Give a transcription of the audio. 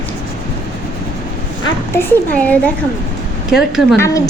আঁকতেছি, ভাইয়ের দেখাবো। ক্যারেক্টার মানে আমি।